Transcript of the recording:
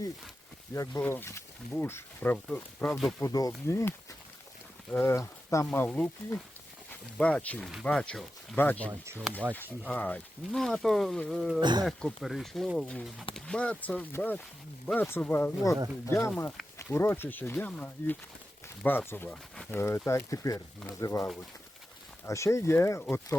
Якбы більш правдоподобні, там мав луки, Бачі, Бачо, Бачі. Бачо, Бачі. Ай. Ну, а то легко перейшло у Бацова, от яма, урочище Яма і Бацова, так як тепер називають. А ще є ото.